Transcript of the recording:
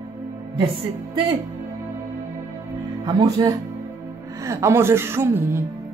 Kde jsi ty? A moře šumí.